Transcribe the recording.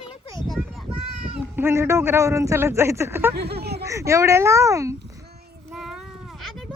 म्हणजे डोंगरावरून चलत जायचं का एवढ्या लांब?